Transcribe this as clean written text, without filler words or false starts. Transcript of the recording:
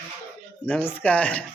नमस्कार.